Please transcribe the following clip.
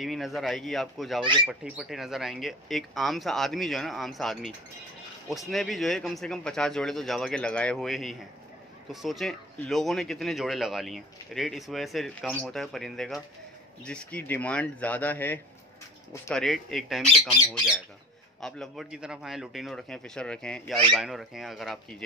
नज़र आएगी आपको, जावा के पट्टे ही पट्टे नज़र आएंगे। एक आम सा आदमी जो है ना, आम सा आदमी, उसने भी जो है कम से कम 50 जोड़े तो जावा के लगाए हुए ही हैं। तो सोचें लोगों ने कितने जोड़े लगा लिए हैं। रेट इस वजह से कम होता है परिंदे का, जिसकी डिमांड ज़्यादा है उसका रेट एक टाइम पे कम हो जाएगा। आप लवबर्ड की तरफ आएँ, लुटिनो रखें, फिशर रखें या अल्बाइनो रखें, अगर आप कीजिए।